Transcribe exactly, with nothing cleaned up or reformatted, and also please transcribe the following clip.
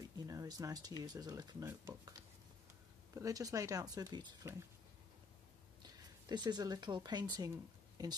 You know, is nice to use as a little notebook. But they're just laid out so beautifully. This is a little painting.